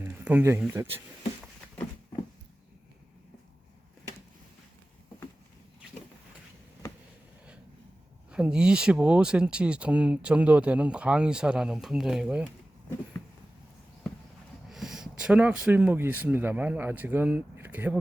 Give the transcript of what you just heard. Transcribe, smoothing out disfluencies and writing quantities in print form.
품종입니다. 한 25cm 정도 되는 광이사라는 품종이고요. 천악 수입목이 있습니다만 아직은 이렇게 회복.